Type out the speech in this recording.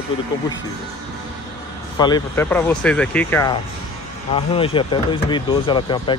Do combustível. Falei até para vocês aqui que a Ranger até 2012 ela tem uma pegada.